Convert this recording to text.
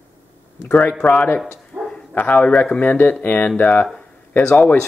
Great product. I highly recommend it, and as always,